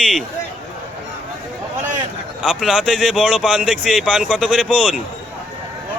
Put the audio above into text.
আপনার হাতে যে বড় পান দেখছি, এই পান কত করে পন?